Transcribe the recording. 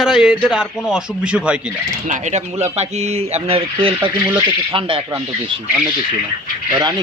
এছাড়া এদের আর কোনো অসুখ বিসুখ হয় কিনা? না, এটা মূল পাখি আপনার কোয়েল পাখি মূলত একটু ঠান্ডা আক্রান্ত বেশি, অন্য কিছু না। রানী।